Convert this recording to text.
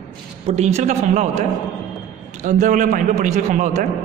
Potential का formula होता है, अंदर वाले पॉइंट पे पोटेंशियल फॉर्मूला होता है।